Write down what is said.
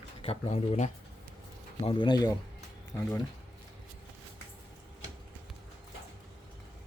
ครับลองดูนะ ลองดูนะโยม ลองดูนะ